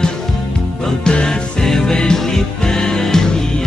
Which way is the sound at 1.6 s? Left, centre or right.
Centre.